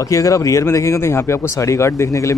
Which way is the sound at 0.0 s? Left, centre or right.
Left.